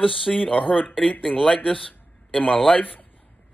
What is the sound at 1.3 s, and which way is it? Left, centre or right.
Speech, centre.